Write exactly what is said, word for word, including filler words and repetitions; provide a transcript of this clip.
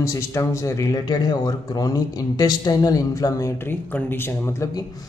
System से related है और chronic intestinal inflammatory condition है, मतलब कि।